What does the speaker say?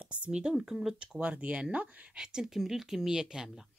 السميده ونكملوا التكوار ديالنا حتى نكملوا الكمية كاملة.